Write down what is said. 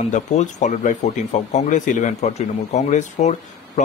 The polls, followed by 14 from Congress, 11 for Trinamool Congress, 4 from